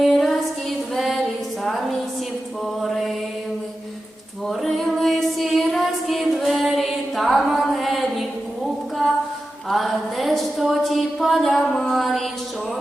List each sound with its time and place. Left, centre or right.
0.0 s a sound: centre
0.9 s music: centre
2.8 s mantra: centre
4.4 s female singing: centre
7.7 s music: centre
8.6 s a sound: centre